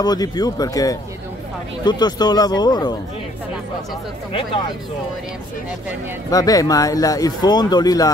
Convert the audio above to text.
Di più perché tutto sto lavoro. Vabbè, ma il fondo lì, la.